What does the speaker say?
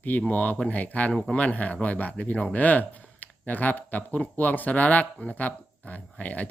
พี่หมอเพิ่นให้ค่าน้ำมัน500 บาทเด้อพี่น้องเด้อ นะครับ กับคุณกวงสรรักษ์นะครับให้อา